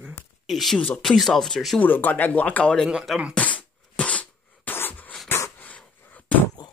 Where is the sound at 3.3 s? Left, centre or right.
Centre.